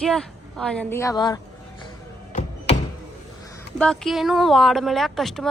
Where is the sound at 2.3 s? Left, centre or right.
Left.